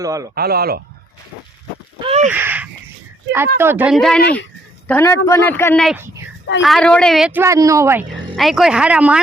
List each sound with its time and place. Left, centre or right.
0.0 s speech: centre
0.3 s speech: right
2.0 s a sound: right
2.3 s a sound: centre
3.6 s a woman's voice: centre
8.4 s a woman's voice: centre